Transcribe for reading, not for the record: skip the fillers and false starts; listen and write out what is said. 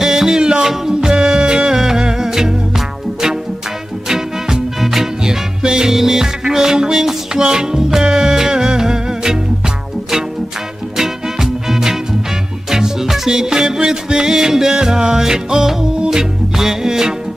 Any longer. Your pain is growing stronger. So take everything that I own, yeah.